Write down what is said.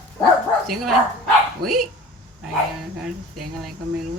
เสียงอะไรอุ้ยไปแล้วนะคะเสียงอะไรก็ไม่รู้